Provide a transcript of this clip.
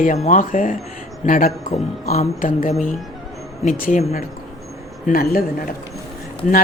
நிச்சயமாக நடக்கும். ஆம் தங்கமே, நிச்சயம் நடக்கும். நல்லது நடக்கும்.